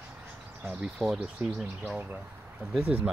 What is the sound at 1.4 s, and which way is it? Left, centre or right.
Speech, right.